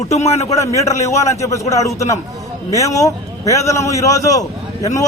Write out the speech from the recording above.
కుటుంబాన్ని కూడా మీటర్లు ఇవ్వాలని చెప్పేసి కూడా అడుగుతున్నాం. మేము పేదలము. ఈరోజు ఎన్ఓ.